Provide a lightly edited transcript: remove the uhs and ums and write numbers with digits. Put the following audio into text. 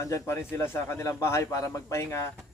Andyan pa rin sila sa kanilang bahay para magpahinga.